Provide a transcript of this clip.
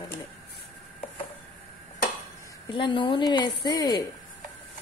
ఇలా నూనె వేసి.